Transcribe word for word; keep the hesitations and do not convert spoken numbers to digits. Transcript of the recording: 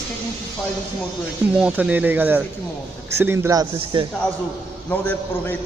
O que a gente faz nesse motor aqui? Que monta nele aí, galera? O que que monta? Que cilindrada vocês querem? Se caso não der aproveitar.